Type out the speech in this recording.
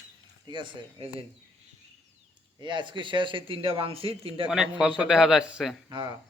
ঠিক আছে, এই যে এই আজকে শেষ, এই তিনটা ভাঙছি, তিনটা অনেক ফল তো দেখা যাচ্ছে। হ্যাঁ।